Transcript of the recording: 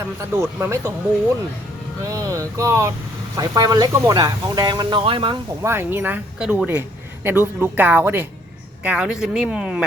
มันสะดุดมันไม่สมบูรณ์ ก็สายไฟมันเล็กก็หมดอ่ะทองแดงมันน้อยมั้งผมว่าอย่างนี้นะก็ดูดิเนี่ยดูกาวก็ดิ กาวนี่คือนิ่ม